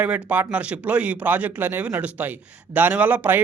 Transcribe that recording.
Private పార్ట్నర్షిప్లో ఈ ప్రాజెక్టులు అనేవి నడుస్తాయి. దానివల్ల